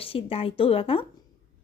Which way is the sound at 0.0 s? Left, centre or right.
Left.